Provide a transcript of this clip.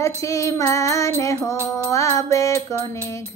लक्ष्मण हो, अब कौने।